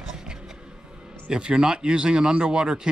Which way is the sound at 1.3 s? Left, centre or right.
Right.